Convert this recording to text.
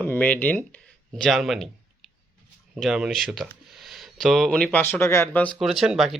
Made in Germany, জার্মানির সুতা। তো উনি 500 টাকা অ্যাডভান্স করেছেন, বাকি।